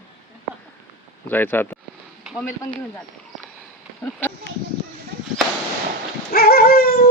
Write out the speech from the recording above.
जायचं आता. मम्मीला पण घेऊन जाते.